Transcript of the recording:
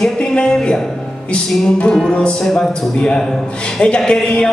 7:30 y sin un duro se va a estudiar. Ella quería.